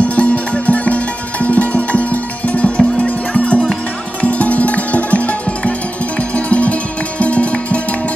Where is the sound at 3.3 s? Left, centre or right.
Left.